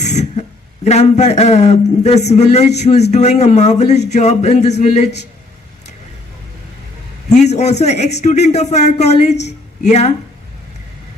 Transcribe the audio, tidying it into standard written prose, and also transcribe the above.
This village, who is doing a marvelous job in this village. He is also an ex-student of our college. Yeah.